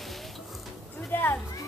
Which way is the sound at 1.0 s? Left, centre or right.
Left.